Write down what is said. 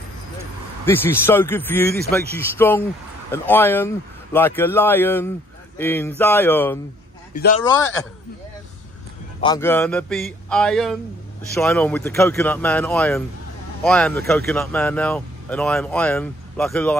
This is so good for you. This makes you strong and iron like a lion in Zion. Is that right? Yes. I'm gonna be iron. Shine on with the coconut man iron. I am the coconut man now, and I am iron like a lion.